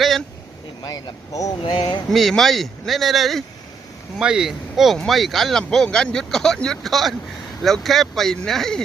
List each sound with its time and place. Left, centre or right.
0.8 s speech: left
1.3 s speech: left
1.7 s speech: left
2.0 s speech: centre